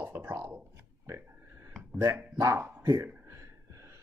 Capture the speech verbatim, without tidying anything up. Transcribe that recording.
The problem. Okay. Then now here.